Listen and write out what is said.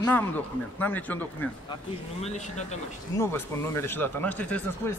N-am document, n-am niciun document. Atunci numele și data nașterii. Nu vă spun numele și data nașterii, trebuie să-mi spuneți.